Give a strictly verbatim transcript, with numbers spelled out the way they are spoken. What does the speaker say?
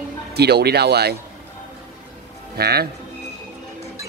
Chị Đủ đi đâu rồi? Hả?